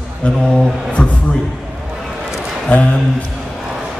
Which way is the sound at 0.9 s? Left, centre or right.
Left.